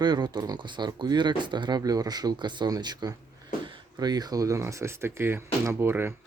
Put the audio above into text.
Роторну косарку Вірекс та граблі ворошилка Сонечко. Приїхали до нас ось такі набори.